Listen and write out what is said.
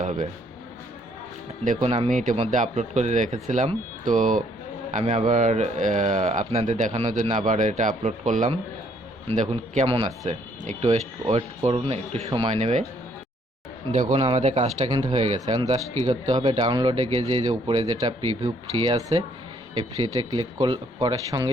হবে। দেখুন, আমি ইতিমধ্যে আপলোড করে রেখেছিলাম, তো আমি আবার আপনাদের দেখানোর জন্য আবার এটা আপলোড করলাম। দেখুন কেমন আছে, একটু ওয়েট করুন, একটু সময় নেবে। দেখুন, আমাদের কাজটা কিন্তু হয়ে গেছে। এখন জাস্ট কী করতে হবে, ডাউনলোডে গিয়ে যে উপরে যেটা প্রিভিউ ফ্রি আছে, এই ফ্রিতে ক্লিক করার সঙ্গে।